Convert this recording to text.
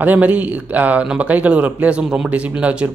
அதே மாதிரி நம்ம கை கழுவுற பிளேஸும் ரொம்ப டிசிப்ளினாக வச்சிருப்பாங்க.